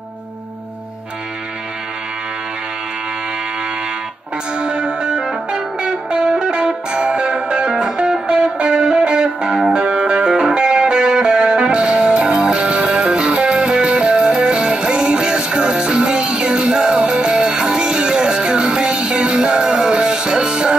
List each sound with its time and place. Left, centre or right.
4.6 s music: right